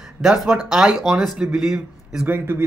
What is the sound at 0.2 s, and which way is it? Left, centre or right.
Speech, centre.